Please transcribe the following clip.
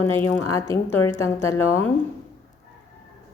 Na yung ating tortang talong.